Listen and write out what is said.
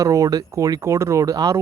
Road, Kozhikode road, ആ.